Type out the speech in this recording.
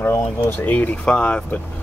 It only goes to 85, but